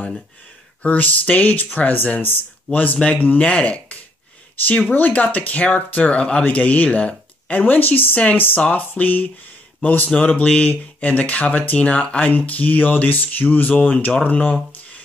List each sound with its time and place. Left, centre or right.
0.8 s speech: left